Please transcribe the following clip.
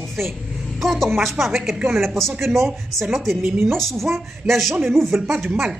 Fait. Quand on ne marche pas avec quelqu'un, on a l'impression que non, c'est notre ennemi. Non, souvent, les gens ne nous veulent pas du mal.